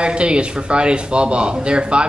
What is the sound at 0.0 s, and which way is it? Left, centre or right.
Speech, right.